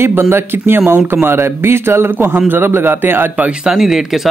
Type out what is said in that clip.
ये बंदा कितनी अमाउंट कमा रहा है। $20 को हम ज़रब लगाते हैं आज पाकिस्तानी रेट के साथ।